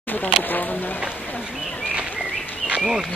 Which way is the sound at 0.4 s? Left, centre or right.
Left.